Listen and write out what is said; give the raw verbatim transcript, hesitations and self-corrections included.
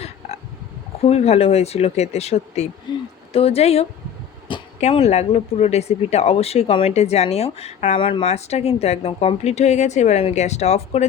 খুবই ভালো হয়েছিল খেতে সত্যি। তো যাই হোক, কেমন লাগলো পুরো রেসিপিটা অবশ্যই কমেন্টে জানিও। আর আমার মাছটা কিন্তু একদম কমপ্লিট হয়ে গেছে। এবার আমি গ্যাসটা অফ করে।